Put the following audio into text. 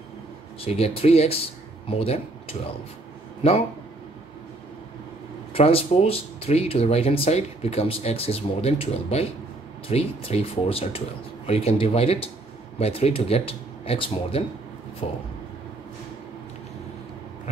So you get 3x more than 12. Now transpose 3 to the right hand side, it becomes x is more than 12 by 3, 3 fours are 12. Or you can divide it by 3 to get x more than 4.